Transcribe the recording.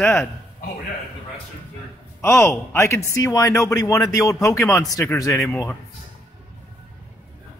Sad. Oh yeah, the restrooms are... Oh, I can see why nobody wanted the old Pokemon stickers anymore.